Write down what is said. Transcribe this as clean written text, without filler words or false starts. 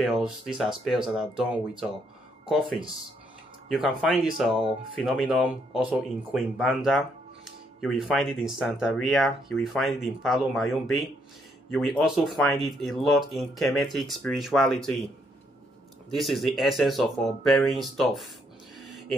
Spells. These are spells that are done with coffins. You can find this phenomenon also in Quimbanda. You will find it in Santeria. You will find it in Palo Mayombe. You will also find it a lot in Kemetic spirituality. This is the essence of burying stuff.